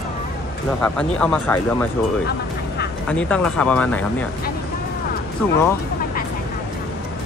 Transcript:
แล้วครับ อันนี้เอามาขายเรือมาโชว์เอ่ย เอามาขายค่ะ อันนี้ตั้งราคาประมาณไหนครับเนี่ย อันนี้ก็ สูงเนาะ ประมาณ800,000 บาทค่ะ